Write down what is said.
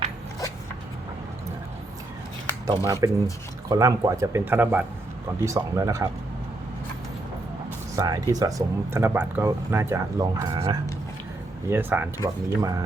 ต่อมาเป็นคอลัมน์กว่าจะเป็นธนบัตรตอนที่ 2 แล้วนะครับ สายที่สะสมธนบัตรก็น่าจะลองหา นิตยสารฉบับนี้มา